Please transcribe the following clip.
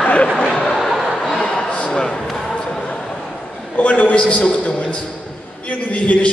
Aber Louis, ich sag dir eins, irgendwie hätt ich